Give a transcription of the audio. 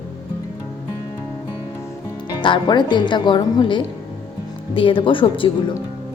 তারপরে তেলটা গরম হলে দিয়ে দেবো সবজিগুলো।